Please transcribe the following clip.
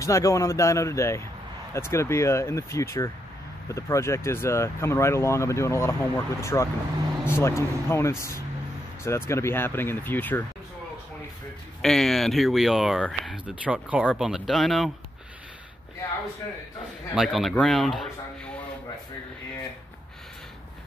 It's not going on the dyno today. That's going to be in the future, but the project is coming right along. I've been doing a lot of homework with the truck and selecting components, so that's going to be happening in the future. And here we are, the truck car up on the dyno. Yeah, I was gonna. It doesn't have Mike on the ground. Hours on the oil, but I figured, yeah.